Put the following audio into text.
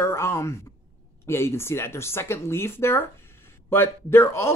Yeah, you can see that. Their second leaf there. But they're all